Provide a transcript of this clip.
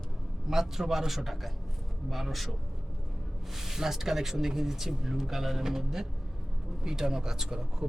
মাত্র 1200 টাকায়, 1200। Last collection দেখিয়ে দিচ্ছি, ব্লু কালারের মধ্যে পিটানো কাজ করা, খুব।